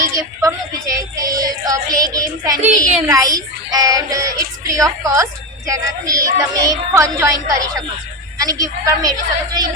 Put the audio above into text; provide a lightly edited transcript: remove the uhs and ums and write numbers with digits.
Gift પણ મૂકી છે કે play games and Free games. Prize and it's free of cost, જેનાથી તમે ફન જોઈન કરી શકો છો અને ગિફ્ટ પણ મેળવી શકો છો.